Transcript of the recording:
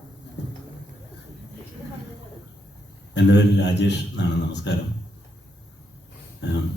എന്റെ പേര് രാജേഷ് എന്നാണ്. നമസ്കാരം.